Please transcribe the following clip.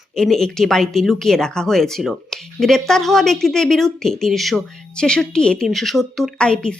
এনে একটি বাড়িতে লুকিয়ে রাখা হয়েছিল। গ্রেপ্তার হওয়া ব্যক্তিদের বিরুদ্ধে 366 370 আইপিসি।